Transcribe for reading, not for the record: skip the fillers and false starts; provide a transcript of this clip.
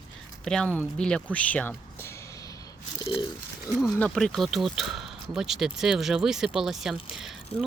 Прямо біля куща. Ну, наприклад, от, бачите, це вже висипалося. Ну,